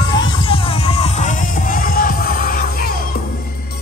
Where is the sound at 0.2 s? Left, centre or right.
Centre.